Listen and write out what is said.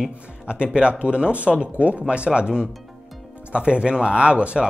A temperatura não só do corpo, mas sei lá, está fervendo uma água, sei lá,